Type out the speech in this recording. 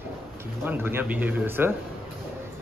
কিমান ধুনীয়া behaviour sir.